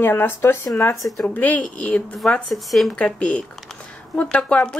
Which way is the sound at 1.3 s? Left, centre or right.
Left.